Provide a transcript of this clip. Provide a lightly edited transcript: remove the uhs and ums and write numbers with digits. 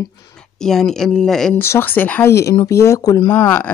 يعني الشخص الحي انه بياكل مع.